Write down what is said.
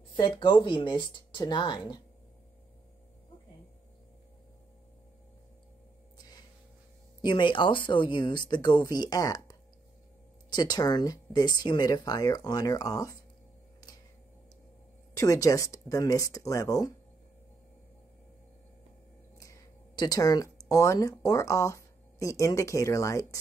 Set Govee Mist to 9. Okay. You may also use the Govee app to turn this humidifier on or off, to adjust the mist level, to turn on or off the indicator lights.